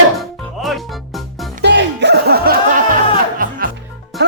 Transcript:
땡!